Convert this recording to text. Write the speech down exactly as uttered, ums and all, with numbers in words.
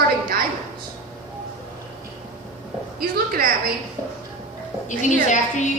Guarding diamonds. He's looking at me. You think he's after you?